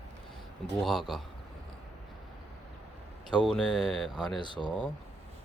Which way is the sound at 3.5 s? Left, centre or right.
Centre.